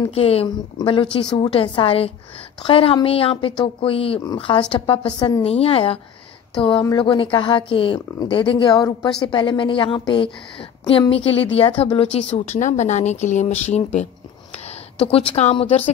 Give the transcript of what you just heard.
इनके बलूची सूट हैं सारे। तो खैर हमें यहाँ पे तो कोई ख़ास ठप्पा पसंद नहीं आया, तो हम लोगों ने कहा कि दे देंगे। और ऊपर से पहले मैंने यहाँ पे अपनी अम्मी के लिए दिया था बलोची सूट ना बनाने के लिए मशीन पे, तो कुछ काम उधर से।